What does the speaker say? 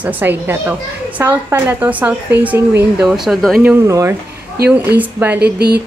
Sa side na to. South pala to, south facing window. So, doon yung north. Yung east, bali dito.